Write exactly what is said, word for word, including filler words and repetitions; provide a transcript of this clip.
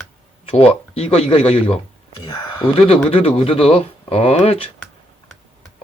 좋아. 이거, 이거, 이거, 이거, 이거. 이야. 으드득, 으드득, 으드득. 어, 참.